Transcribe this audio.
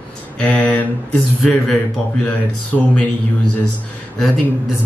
And it's very, very popular. It has so many users, and I think this